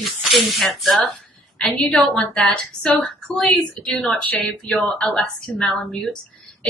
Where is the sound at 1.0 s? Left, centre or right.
Left.